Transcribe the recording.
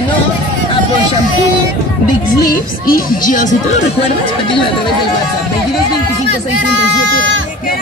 Apple Shampoo, Big Sleeves y yo. Si tú lo recuerdas, platícame a través del WhatsApp 22 25 637.